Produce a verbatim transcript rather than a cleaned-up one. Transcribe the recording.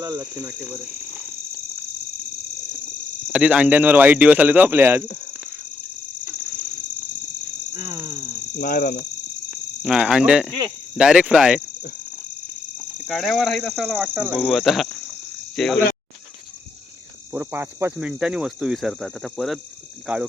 लागते नाटे बरं. आधीच अंड्यांवर वाईट दिवस आले तो आपले आज. नाही राहणार. नाही, अंडे डायरेक्ट फ्राय. काड्यावर आहेत असं मला वाटतं. बघू आता ते. पोरं पाच पाच मिनिटांनी वस्तू विसरतात. आता परत काळो.